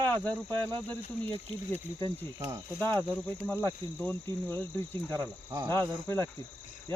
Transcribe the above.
10,000 रुपयाला जरी तुम्ही एक किट घेतली त्यांची, तर 10,000 रुपये तुम्हाला लागतील. 2-3 वेळेस ड्रिचिंग करायला 10,000 रुपये लागतील.